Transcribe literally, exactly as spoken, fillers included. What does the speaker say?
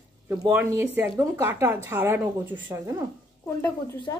তো বর নিয়ে এসে একদম কাটা ঝাড়ানো কচুর শাক, জানো? কোনটা কচু শাক?